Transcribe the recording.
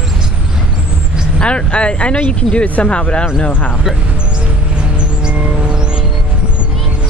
I know you can do it somehow, but I don't know how.